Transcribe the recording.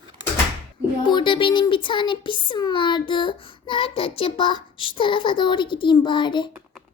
Burada benim bir tane pisim vardı. Nerede acaba? Şu tarafa doğru gideyim bari.